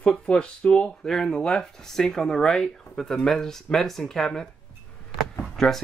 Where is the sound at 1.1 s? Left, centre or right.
Centre.